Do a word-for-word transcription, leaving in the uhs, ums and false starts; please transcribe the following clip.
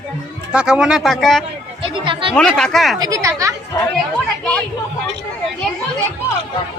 তাকা মনে তাকা, মনে তাকা। এদি টাকা। দেখবো দেখবো।